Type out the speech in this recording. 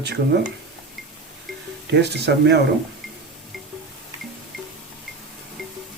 வச்சுக்கோங்க, டேஸ்ட்டு செம்மையாக வரும்.